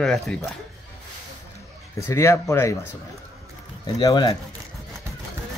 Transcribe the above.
De las tripas, que sería por ahí más o menos, en diagonal.